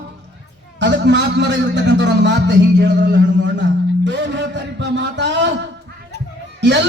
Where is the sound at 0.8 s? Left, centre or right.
Right.